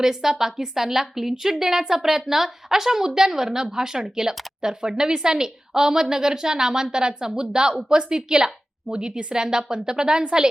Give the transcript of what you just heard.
काँग्रेसचा पाकिस्तानला clean chit देण्याचा प्रयत्न अशा मुद्द्यांवरनं भाषण केलं. तर फडणवीसांनी अहमदनगरच्या नामांतराचा मुद्दा उपस्थित केला. मोदी तिसऱ्यांदा पंतप्रधान झाले.